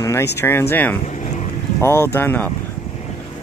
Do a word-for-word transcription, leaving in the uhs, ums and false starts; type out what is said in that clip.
A nice Trans Am, all done up.